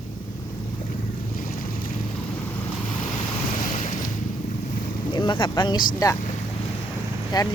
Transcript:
Di makapangisda.